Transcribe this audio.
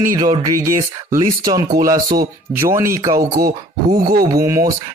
Rodrigues, Liston Colaco, Joni Kauko, Hugo Boumous.